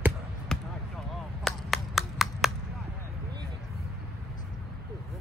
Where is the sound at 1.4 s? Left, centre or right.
Centre.